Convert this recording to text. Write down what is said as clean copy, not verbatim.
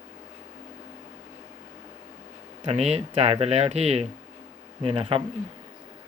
ตอนนี้จ่ายไปแล้วที่ นี่นะครับ